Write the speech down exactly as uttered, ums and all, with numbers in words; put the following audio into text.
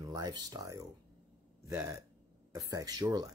Lifestyle that affects your life.